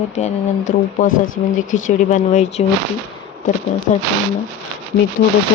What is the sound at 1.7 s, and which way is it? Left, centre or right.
Speech, left.